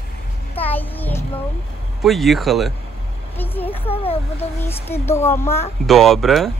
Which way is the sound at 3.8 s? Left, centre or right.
Centre.